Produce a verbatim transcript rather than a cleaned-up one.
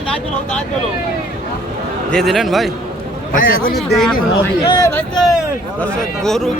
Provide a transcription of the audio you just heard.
দিয়ে দিলেন ভাই? দর্শক, গরু।